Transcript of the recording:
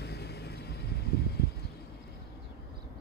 (no speech)